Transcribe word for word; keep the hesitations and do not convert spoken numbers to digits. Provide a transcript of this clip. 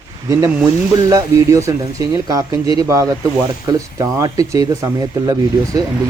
ഇതിന്റെ മുൻപുള്ള വീഡിയോസ് ഉണ്ട്. എന്ന് വെച്ച് കഴിഞ്ഞാൽ കാക്കഞ്ചേരി ഭാഗത്ത് വർക്കുകൾ സ്റ്റാർട്ട് ചെയ്ത സമയത്തുള്ള വീഡിയോസ് എന്റെ.